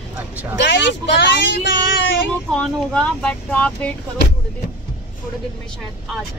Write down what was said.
अच्छा। Guys bye bye. वो कौन होगा, बट आप वेट करो थोड़े दिन में शायद आ जाए।